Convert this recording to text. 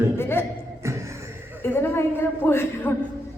ഇതിന് ഭയങ്കര പുളിയാണ്.